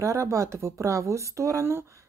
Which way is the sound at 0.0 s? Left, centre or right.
Right.